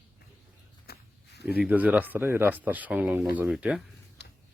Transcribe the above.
এদিক দিয়ে যে রাস্তাটা, এই রাস্তার সংলগ্ন জমিটা।